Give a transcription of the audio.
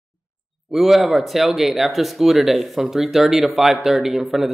We will have our tailgate after school today from 3:30 to 5:30 in front of the